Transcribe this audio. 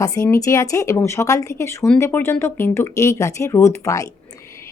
গাছের নিচে আছে এবং সকাল থেকে সন্ধে পর্যন্ত কিন্তু এই গাছে রোদ পায়।